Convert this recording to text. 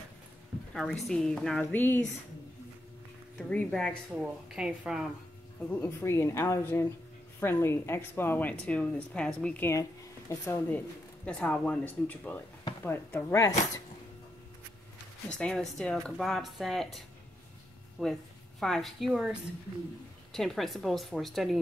I received. Now these 3 bags full came from a gluten-free and allergen-friendly expo I went to this past weekend, and so that's how I won this NutriBullet. But the rest, the stainless steel kebab set with 5 skewers, 10 principles for studying.